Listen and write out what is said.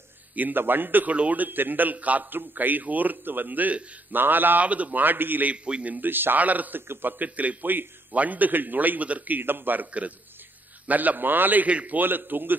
இந்த வண்டுகளோடு தென்றல் காற்றும் கைகோர்த்து வந்து நாலாவது மாடியிலே போய் நின்று சாளரத்துக்கு பக்கத்திலே போய் வண்டுகள் நுழைவதற்கு இடம் பார்க்கிறது. நல்ல மாலைகள் போல தொங்கு.